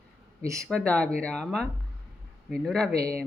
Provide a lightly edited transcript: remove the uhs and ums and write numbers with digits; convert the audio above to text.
విశ్వదాభిరామ వినురవేమ.